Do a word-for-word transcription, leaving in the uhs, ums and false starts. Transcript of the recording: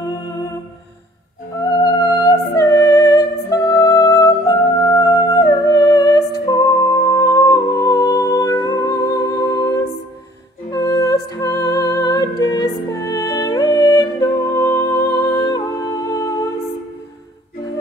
Our sins thou borest for us, hast had despair endure us.